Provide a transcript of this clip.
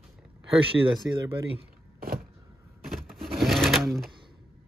Hershey, I see you there, buddy. And